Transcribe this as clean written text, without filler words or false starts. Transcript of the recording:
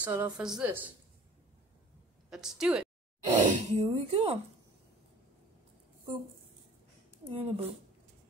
Start off as this. Let's do it. Here we go. Boop. And a boop.